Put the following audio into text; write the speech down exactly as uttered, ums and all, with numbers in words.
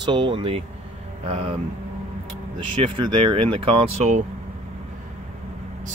And the um, the shifter there in the console.